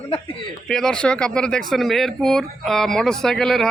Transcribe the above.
প্রিয় দর্শক, আপনারা দেখছেন মেহেরপুর মোটরসাইকেলের।